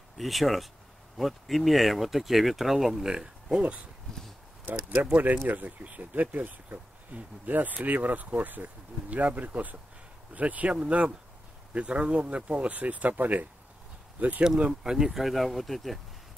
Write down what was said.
Еще раз, вот имея вот такие ветроломные полосы, так, для более нежных вещей, для персиков, для слив роскошных, для абрикосов, зачем нам ветроломные полосы из тополей? Зачем нам они, когда вот эти